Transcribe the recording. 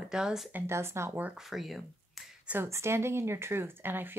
What does and does not work for you. So standing in your truth, and I feel